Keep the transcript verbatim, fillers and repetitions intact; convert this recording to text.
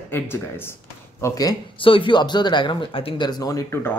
Edge, guys. Okay, so if you observe the diagram, I think there is no need to draw.